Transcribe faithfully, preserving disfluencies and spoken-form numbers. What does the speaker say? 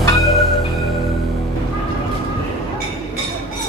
(no speech)